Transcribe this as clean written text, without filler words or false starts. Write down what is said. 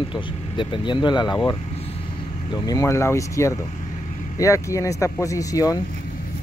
Dependiendo de la labor. Lo mismo al lado izquierdo. Y aquí en esta posición.